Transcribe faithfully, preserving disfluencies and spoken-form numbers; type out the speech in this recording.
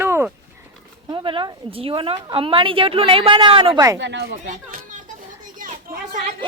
હું પેલો જીઓનો અંબાણી જેટલું નહીં બનાવવાનું ભાઈ. બનાવો બકા.